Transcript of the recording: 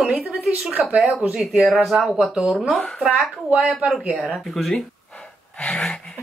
Mi te metevi sul capeo cusì, ti rasavo qua torno, trac, uguale a paruchiera. E così?